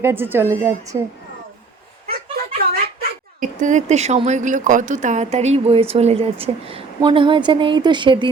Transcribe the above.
কাছে চলে যাচ্ছে। দেখতে দেখতে সময়গুলো কত তাড়াতাড়ি বয়ে চলে যাচ্ছে, মনে হয় যেন এই তো সেদিন।